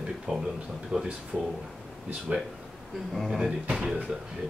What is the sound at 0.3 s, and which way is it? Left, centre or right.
Speech, centre.